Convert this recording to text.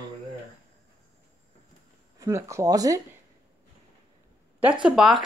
Over there. From the closet? That's the box.